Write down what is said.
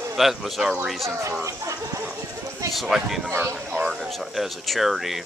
That was our reason for selecting the American Heart as a charity.